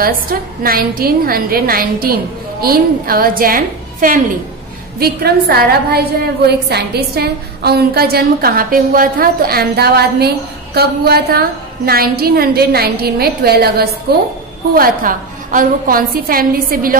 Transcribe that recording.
August 1919 in a Jain family. Vikram Sarabhai जो है वो एक साइंटिस्ट हैं और उनका जन्म कहाँ पे हुआ था? तो अहमदाबाद में। कब हुआ था? 1919 में 12 अगस्त को हुआ था। और वो कौन सी फैमिली से बिलोंग